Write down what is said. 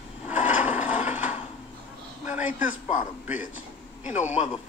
Man, ain't this about a bitch? Ain't no mother.